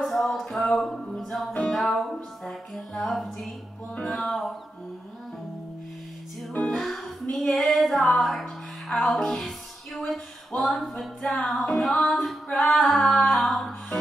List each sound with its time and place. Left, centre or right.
0.0 s music: centre
6.5 s music: left
6.8 s music: centre
9.9 s a sound: centre
10.6 s music: centre